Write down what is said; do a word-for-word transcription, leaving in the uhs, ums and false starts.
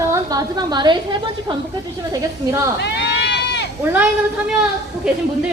마지막 말을 세 번씩 반복해 주시면 되겠습니다. 네. 온라인으로 참여하고 계신 분들.